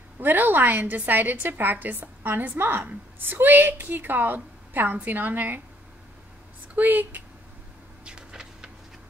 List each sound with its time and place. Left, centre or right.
0.2 s a woman's voice: right
6.8 s a woman's voice: right
8.0 s a sound: centre